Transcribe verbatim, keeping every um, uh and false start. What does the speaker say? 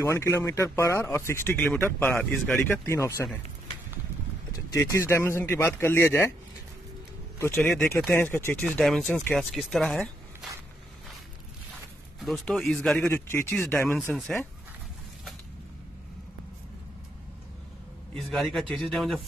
One kilometre per hour और sixty kilometre per hour, इस गाड़ी का तीन ऑप्शन है। अच्छा, चेचिस डायमेंशन की बात कर लिया जाए तो चलिए देख लेते हैं इसका चेचिस डायमेंशन क्या किस तरह है। दोस्तों इस गाड़ी का जो चेचिस डायमेंशन है, इस गाड़ी का चेचिस डायमेंशन।